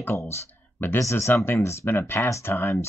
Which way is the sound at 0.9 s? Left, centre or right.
Left.